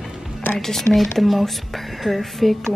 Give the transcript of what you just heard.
I just made the most perfect